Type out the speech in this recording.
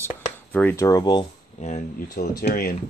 Very durable and utilitarian.